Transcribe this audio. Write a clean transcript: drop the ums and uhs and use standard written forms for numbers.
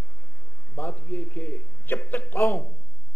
बात यह कि जब तक कौम।